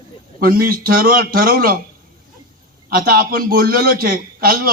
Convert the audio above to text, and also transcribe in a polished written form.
पण मी ठरवलं, आता आपण बोललेलोच आहे काल.